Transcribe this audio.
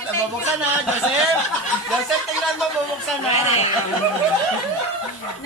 Bubuksan na, Joseph. Joseph, tingnan mo, bubuksan na.